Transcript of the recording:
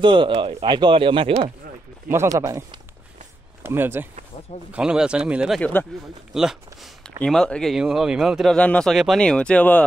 त्यो हाइटको अगाडि हो, माथि हो, मसँग छ पानी। मेरो चाहिँ खुवाउनु भइहाल्छ नि मिलेर के हो त। ल हिमाल के हिमालतिर जान नसके पनि हिउँ चाहिँ अब।